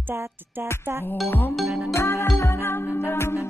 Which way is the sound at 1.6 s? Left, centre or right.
Centre.